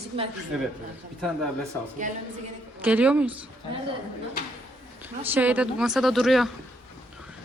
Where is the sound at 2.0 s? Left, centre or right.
Right.